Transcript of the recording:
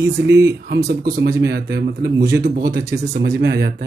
Easily हम सबको समझ में आता है, मतलब मुझे तो बहुत अच्छे से समझ में आ जाता है।